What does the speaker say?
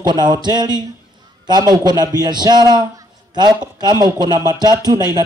Uko na hoteli, kama uko na biashara, kama uko na matatu na ina.